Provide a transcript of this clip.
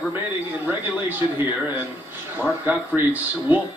Remaining in regulation here, and Mark Gottfried's Wolf.